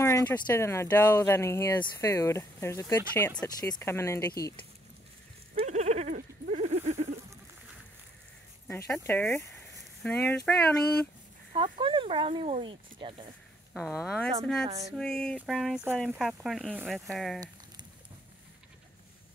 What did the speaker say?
More interested in a doe than he is food. There's a good chance that she's coming into heat. There's Hunter. And there's Brownie. Popcorn and Brownie will eat together. Aw, isn't that sweet? Brownie's letting Popcorn eat with her.